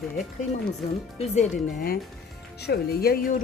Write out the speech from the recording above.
Kıymamızın üzerine şöyle yayıyorum.